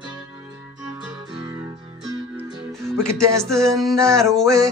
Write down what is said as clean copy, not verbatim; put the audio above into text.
We could dance the night away.